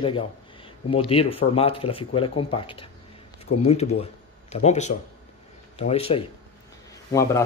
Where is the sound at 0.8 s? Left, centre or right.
Centre.